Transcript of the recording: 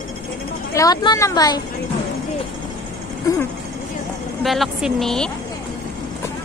Lewat mana, Bay? Belok sini.